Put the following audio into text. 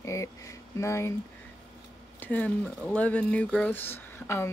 8, 9, 10, 11 new growths.